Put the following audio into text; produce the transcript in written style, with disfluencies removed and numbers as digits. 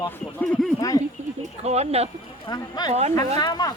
ไม่ ค้อนเหรอ ฮะไม่ ค้อนเหรอ หันหน้ามา